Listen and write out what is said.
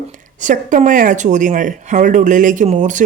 ശക്തമായ ആ ചോദ്യങ്ങൾ അവളുടെ ഉള്ളിലേക്ക് മൂർച്ച.